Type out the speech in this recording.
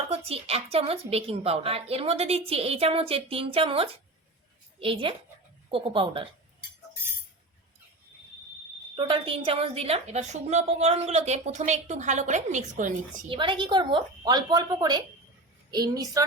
করছি 1 চামচ baking powder, আর এর মধ্যে দিচ্ছি এই চামচের 3 চামচ এই যে cocoa powder, total 3 চামচ দিলাম। এবার শুকনো উপকরণগুলোকে প্রথমে একটু ভালো করে মিক্স করে নিচ্ছি। এবারে কি করব, অল্প অল্প করে এই মিশ্রণ।